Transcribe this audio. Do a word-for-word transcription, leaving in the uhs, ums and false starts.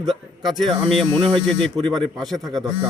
কাছে আমি মনে হয়েছে যে এই পরিবারের পাশে থাকা দরকার।